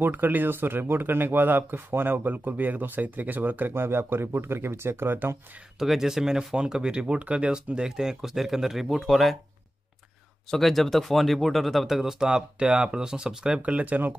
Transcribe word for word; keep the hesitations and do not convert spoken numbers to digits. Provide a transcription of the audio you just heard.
Reboot कर लीजिए दोस्तों। रिबूट करने के बाद आपके फ़ोन है वो बिल्कुल भी एकदम सही तरीके से वर्क करके मैं अभी आपको रिबूट करके भी चेक करवाता हूँ। तो गाइस जैसे मैंने फ़ोन को भी रिबूट कर दिया दोस्तों, देखते हैं कुछ देर के अंदर रिबूट हो रहा है। सो गाइस जब तक फ़ोन रिबूट हो रहा है तब तक दोस्तों आप यहाँ पर दोस्तों सब्सक्राइब कर ले चैनल को।